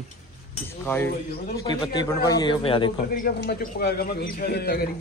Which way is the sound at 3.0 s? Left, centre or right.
Left.